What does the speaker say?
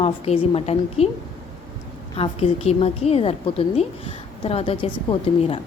Half KG మటన్కి, half KG కీమాకి సరిపోతుంది. తర్వాత వచ్చేసి కొత్తిమీర.